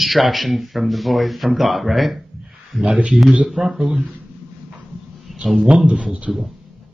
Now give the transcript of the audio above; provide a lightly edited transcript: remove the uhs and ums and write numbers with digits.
Distraction from the void, from God, right? Not if you use it properly. It's a wonderful tool.